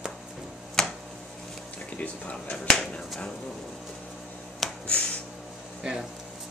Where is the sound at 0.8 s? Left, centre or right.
Centre.